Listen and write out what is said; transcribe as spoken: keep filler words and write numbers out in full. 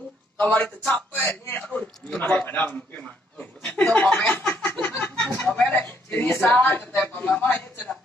Kamari teh capek nya, aduh. Ini mah padahal mungkin mah. Itu pamer. Pamer ini salah teh mama ieu cenah.